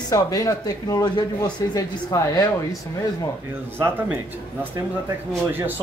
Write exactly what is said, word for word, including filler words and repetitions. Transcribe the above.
Sabendo, a tecnologia de vocês é de Israel, é isso mesmo? Exatamente. Nós temos a tecnologia.